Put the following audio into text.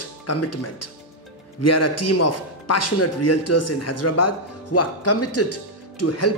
Commitment. We are a team of passionate realtors in Hyderabad who are committed to help.